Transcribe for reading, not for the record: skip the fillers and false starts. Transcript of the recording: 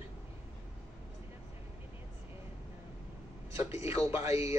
Ikaw ba ay